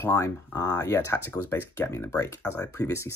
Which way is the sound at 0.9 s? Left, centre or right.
Left.